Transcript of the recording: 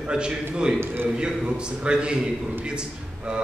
Очередной век в сохранении крупиц.